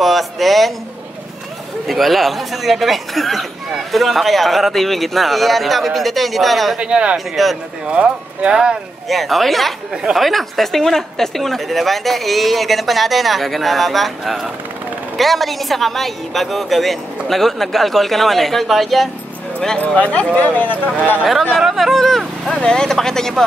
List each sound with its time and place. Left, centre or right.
0.0 s speech: centre
1.9 s speech: centre
6.8 s speech: centre
7.4 s speech: centre
7.8 s speech: right
9.1 s speech: centre
20.0 s speech: left
21.5 s speech: centre
22.5 s speech: centre